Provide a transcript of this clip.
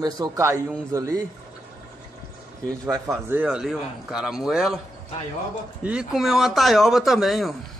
Começou a cair uns ali. Que a gente vai fazer ali um caramuela. Taioba. E comer uma taioba também, ó.